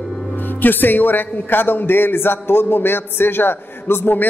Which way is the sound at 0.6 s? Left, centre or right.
Left.